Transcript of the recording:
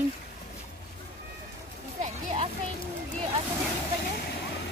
Dia akan kepada.